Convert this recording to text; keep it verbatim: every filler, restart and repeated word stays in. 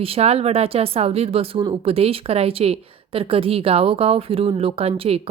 विशाल वडाच्या सावलीत बसून उपदेश करायचे, तर कधी गावोगाव फिरून लोकांचे.